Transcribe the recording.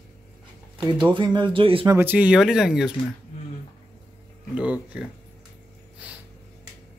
तो ये दो फीमेल जो इसमें बची है ये वाली जाएंगी उसमें। ओके।